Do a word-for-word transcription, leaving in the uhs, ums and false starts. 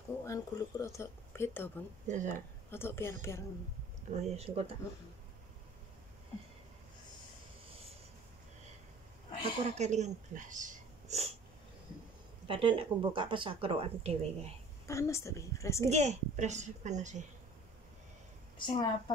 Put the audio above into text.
Aku an guluku rada beda, Bun. Masa? Rada piar-piar ngono. Oh ya, sengko tak. Aku ora kelingan blas. Padahal aku buka pas akroan dhewe kae. Panas tapi fresh. Nggih, pres panas ya. Sing apa?